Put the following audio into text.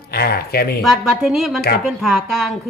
แค่นี้ บัดทีนี้มันจะเป็นผ่ากลางค